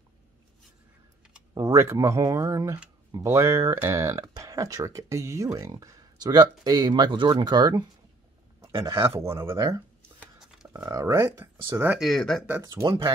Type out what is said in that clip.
Rick Mahorn, Blair, and Patrick Ewing. So we got a Michael Jordan card and a half of one over there. All right, so that's one pack.